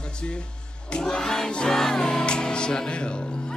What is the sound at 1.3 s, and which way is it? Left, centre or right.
Music, centre.